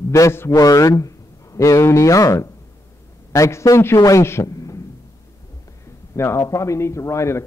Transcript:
This word, aionion, accentuation. Now, I'll probably need to write it a